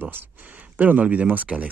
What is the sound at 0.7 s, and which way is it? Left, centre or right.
Speech, right.